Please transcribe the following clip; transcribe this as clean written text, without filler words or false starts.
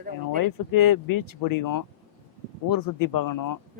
என் ஒய்ஃபுக்கு பீச் பிடிக்கும், ஊர் சுற்றி பார்க்கணும்.